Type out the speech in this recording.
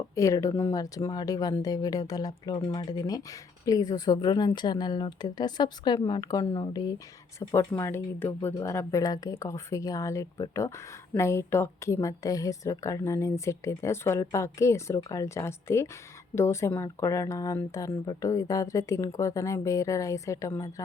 ಎರಡನ್ನೂ ಮರ್ಜ್ ಮಾಡಿ ಒಂದೇ ವಿಡಿಯೋದಲ್ಲಿ ಅಪ್ಲೋಡ್ ಮಾಡಿದ್ದೀನಿ. ಪ್ಲೀಸ್ ಹೊಸೊಬ್ಬರು ನನ್ನ ಚಾನಲ್ ನೋಡ್ತಿದ್ರೆ ಸಬ್ಸ್ಕ್ರೈಬ್ ಮಾಡ್ಕೊಂಡು ನೋಡಿ, ಸಪೋರ್ಟ್ ಮಾಡಿ. ಇದು ಬುಧವಾರ ಬೆಳಗ್ಗೆ ಕಾಫಿಗೆ ಹಾಲಿಟ್ಬಿಟ್ಟು ನೈಟು ಅಕ್ಕಿ ಮತ್ತು ಹೆಸರು ಕಾಳನ್ನ ನೆನೆಸಿಟ್ಟಿದ್ದೆ. ಸ್ವಲ್ಪ ಅಕ್ಕಿ, ಹೆಸರು ಕಾಳು ಜಾಸ್ತಿ. ದೋಸೆ ಮಾಡ್ಕೊಳ್ಳೋಣ ಅಂತ ಅಂದ್ಬಿಟ್ಟು, ಇದಾದರೆ ತಿನ್ಕೋತಾನೆ, ಬೇರೆ ರೈಸ್ ಐಟಮ್ ಆದರೆ.